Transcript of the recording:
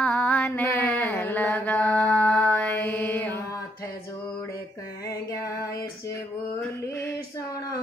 लगाए। हाथ जोड़ कह गया इस बोली सुनो।